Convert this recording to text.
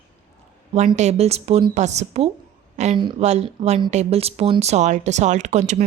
1 table spoon పసుపు and 1 table spoon salt. Salt కొంచెం.